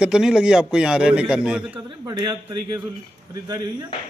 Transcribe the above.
तो नहीं लगी आपको यहाँ रहने करने? कोई दिक्कत नहीं, बढ़िया तरीके से खरीदारी हुई है।